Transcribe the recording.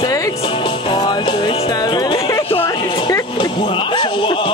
6, 5, 6, 7, 8, 1, 2, 3.